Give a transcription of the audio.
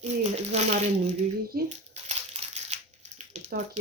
І замариную її. Так.